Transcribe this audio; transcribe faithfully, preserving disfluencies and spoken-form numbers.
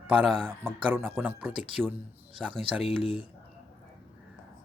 Para magkaroon ako ng proteksyon sa aking sarili.